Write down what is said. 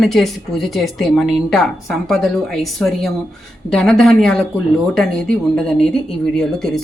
చేసి పూజ చేస్తే మన ఇంట సంపదలు, ఐశ్వర్యము, ధనధాన్యాలకు లోటు అనేది ఉండదనేది ఈ వీడియోలో తెలుసు.